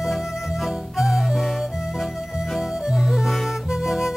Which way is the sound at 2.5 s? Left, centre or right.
Centre.